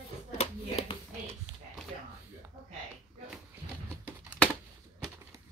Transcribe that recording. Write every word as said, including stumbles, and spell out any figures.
Stuff you Yeah. just paste that Yeah. on. Yeah. Okay. Yep.